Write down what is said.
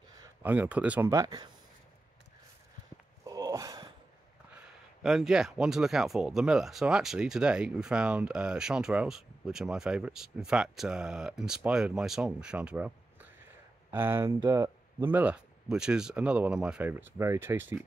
I'm going to put this one back. Oh. And yeah, one to look out for, the Miller. So actually today we found chanterelles, which are my favourites. In fact, inspired my song, Chanterelle. And the Miller, which is another one of my favourites. Very tasty